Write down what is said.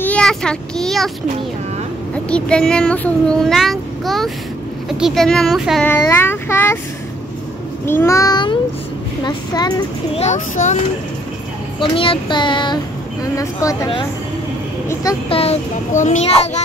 Aquí, Dios mío. Aquí tenemos unos blancos. Aquí tenemos naranjas, limón, manzanas. Estos son comida para las mascotas. Esto es para comida.